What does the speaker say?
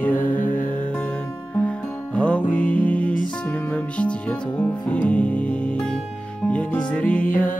Awi ssn mamc tga tɣufi, yan izri